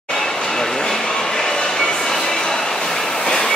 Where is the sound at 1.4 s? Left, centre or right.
Centre.